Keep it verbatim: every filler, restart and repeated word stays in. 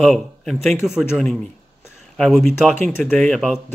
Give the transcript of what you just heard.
Hello, and thank you for joining me. I will be talking today about